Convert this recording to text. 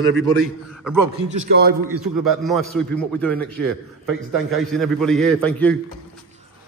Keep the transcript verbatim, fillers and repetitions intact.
Everybody. And Rob, can you just go over what you're talking about, the knife sweeping, what we're doing next year? Thanks to Dan Casey and everybody here. Thank you.